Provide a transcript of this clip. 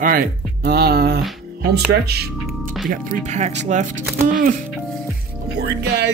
All right, home stretch. We got 3 packs left. Ugh, I'm worried, guys.